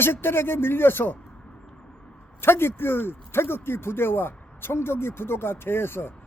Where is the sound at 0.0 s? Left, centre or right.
Left.